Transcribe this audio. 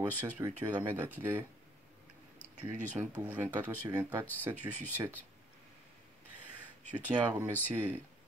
Votre spirituel, la mère d'Aquilée, toujours disponible pour vous 24 sur 24, 7 jours sur 7. Je tiens à remercier.